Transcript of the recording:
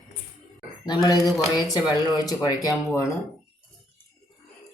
നമ്മളിത് കുറേശ്ശെ വെള്ളം ഒഴിച്ച് കുഴയ്ക്കാൻ പോവാണ്.